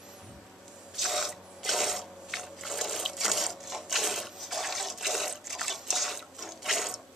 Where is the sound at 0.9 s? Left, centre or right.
Centre.